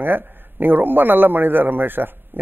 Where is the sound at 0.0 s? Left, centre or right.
Right.